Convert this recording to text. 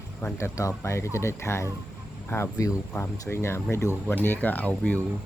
วันต่อๆไปก็จะได้ถ่าย ภาพวิวความสวยงามให้ดู วันนี้ก็เอาวิว